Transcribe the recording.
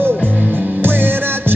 When I